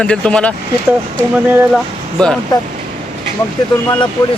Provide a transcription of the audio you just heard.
दिलं तुम्हाला? तिथं कुंभमेळ्याला. म्हणतात. मग तिथून मला पोलीस.